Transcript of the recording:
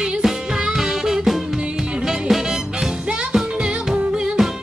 Smile with me. Never, never will I.